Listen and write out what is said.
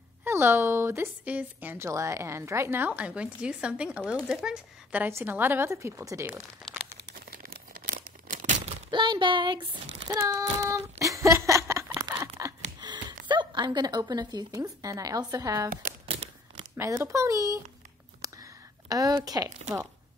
Hello, this is Angela, and right now I'm going to do something a little different that I've seen a lot of other people to do. Blind bags! Ta-da! So I'm going to open a few things, and I also have my little pony. Okay, well,